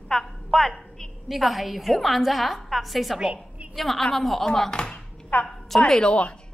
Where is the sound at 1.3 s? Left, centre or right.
Centre.